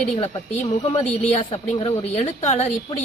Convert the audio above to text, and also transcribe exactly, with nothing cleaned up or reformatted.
பத்தி முகமது இலியாஸ் அப்படிங்கிற ஒரு எழுத்தாளர் இப்படி.